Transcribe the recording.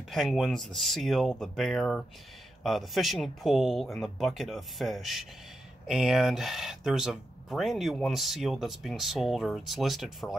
Penguins, the seal, the bear, the fishing pole, and the bucket of fish. And there's a brand new one sealed that's being sold, or it's listed for